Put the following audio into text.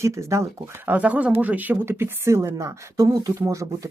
Здалеку. Загроза може ще бути підсилена, тому тут може бути.